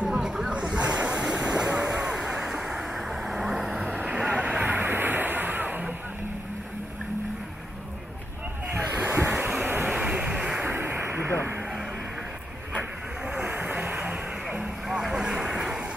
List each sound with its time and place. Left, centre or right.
0.0 s waves: centre
1.9 s vehicle: centre
4.1 s vehicle: right
8.7 s a sound: right
9.8 s vehicle: centre
10.8 s a sound: right
13.5 s vehicle: right
13.9 s vehicle: centre